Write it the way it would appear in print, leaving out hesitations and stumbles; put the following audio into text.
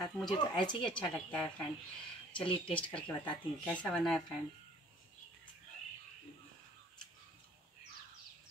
मुझे तो ऐसे ही अच्छा लगता है फ्रेंड। चलिए टेस्ट करके बताती हूँ कैसा बना है फ्रेंड।